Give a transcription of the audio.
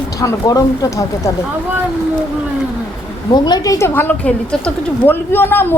ঠান্ডা গরমটা থাকে তাহলে। আবার মোগলাই। মোগলাইটাই তো ভালো খেলি, তোর তো কিছু বলবিও না।